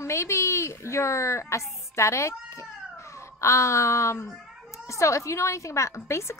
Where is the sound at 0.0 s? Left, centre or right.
Left.